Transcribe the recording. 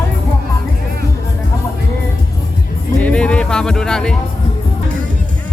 นี่นี่นี่พามาดูทางนี้